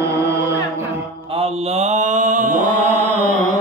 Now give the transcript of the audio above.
Allah.